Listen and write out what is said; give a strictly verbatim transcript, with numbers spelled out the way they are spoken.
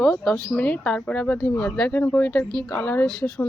দশ মিনিট, তারপরে আবার ধিমিয়ে। দেখেন বড়িটার কী কালার এসে সুন্দর।